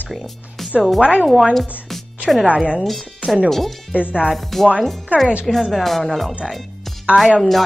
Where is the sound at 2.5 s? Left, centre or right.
Right.